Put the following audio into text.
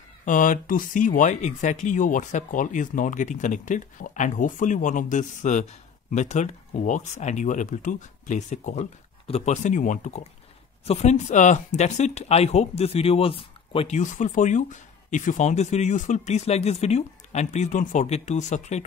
To see why exactly your WhatsApp call is not getting connected, and hopefully one of this method works and you are able to place a call to the person you want to call. So friends, that's it. I hope this video was quite useful for you. If you found this video useful, please like this video and please don't forget to subscribe.